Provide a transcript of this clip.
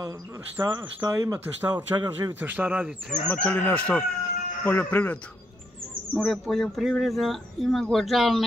Šta imate, šta od čega živite, šta radite? Imate li nešto poljoprivredu? More poljoprivreda ima godžal.